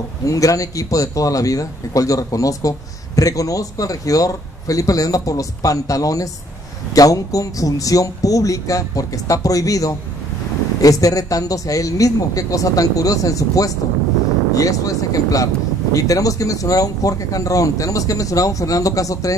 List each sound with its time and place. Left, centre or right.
0.3 s speech: left